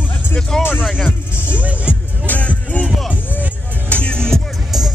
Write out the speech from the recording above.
It's on right now. Hoover.